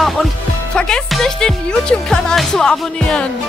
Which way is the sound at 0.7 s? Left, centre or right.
Centre.